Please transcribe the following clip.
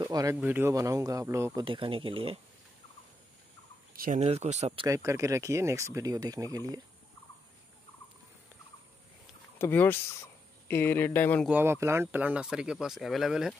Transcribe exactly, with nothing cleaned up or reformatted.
और एक वीडियो बनाऊंगा आप लोगों को दिखाने के लिए। चैनल को सब्सक्राइब करके रखिए नेक्स्ट वीडियो देखने के लिए। तो व्यूअर्स, ये red diamond guava plant plant nursery के पास अवेलेबल है।